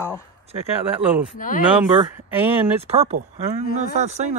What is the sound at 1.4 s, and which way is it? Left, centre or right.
Speech, left.